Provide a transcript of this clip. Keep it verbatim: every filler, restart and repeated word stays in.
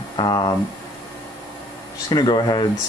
Um, just gonna go ahead.